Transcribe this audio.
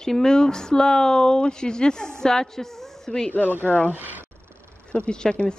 She moves slow. She's just such a sweet little girl. Sophie's checking to